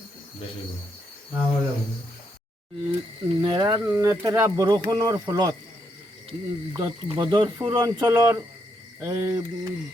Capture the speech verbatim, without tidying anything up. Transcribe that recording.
নেৰা নেতেৰা বৰষুণৰ ফলত উম, বদৰপুৰ অঞ্চলৰ এই।